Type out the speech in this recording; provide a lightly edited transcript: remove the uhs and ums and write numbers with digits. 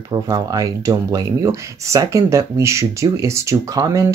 Profile, I don't blame you. Second that we should do is to comment.